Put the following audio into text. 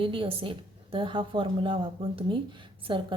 दिलेली असेल तर हा फॉर्म्युला वापरून तुम्ही सर्कल.